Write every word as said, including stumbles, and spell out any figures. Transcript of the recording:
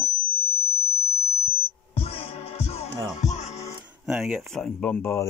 Oh. Then you get fucking bombarded.